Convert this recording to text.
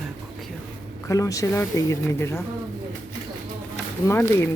Kokuyor. Kalonşeler de 20 lira. Bunlar da 20.